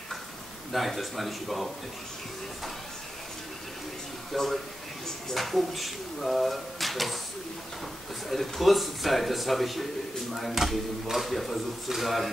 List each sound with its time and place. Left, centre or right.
0.7 s speech: centre
4.3 s speech: centre
8.3 s speech: centre